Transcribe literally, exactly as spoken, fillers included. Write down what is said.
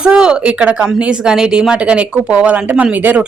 ఇక్కడ కంపెనీస్ కానీ డిమార్ట్ కానీ ఎక్కువ పోవాలంటే మనం ఇదే రూట్.